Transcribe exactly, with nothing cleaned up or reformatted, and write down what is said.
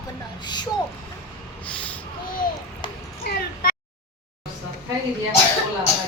Shop. થઈ રહ્યા ઓલા.